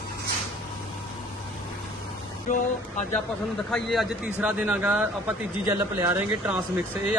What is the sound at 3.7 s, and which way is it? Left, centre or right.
A man's voice, centre.